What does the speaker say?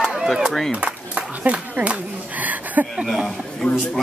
The cream. The cream. And he was.